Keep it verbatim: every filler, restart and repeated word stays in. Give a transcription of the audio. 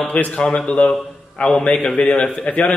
Please comment below. I will make a video. If, if y'all didn't